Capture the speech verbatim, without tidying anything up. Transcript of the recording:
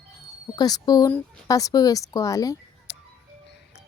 ఒక స్పూన్ పసుపు వేసుకోవాలి.